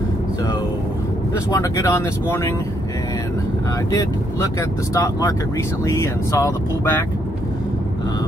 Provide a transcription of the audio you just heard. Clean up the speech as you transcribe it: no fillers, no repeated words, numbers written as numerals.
So just wanted to get on this morning, and I did look at the stock market recently and saw the pullback.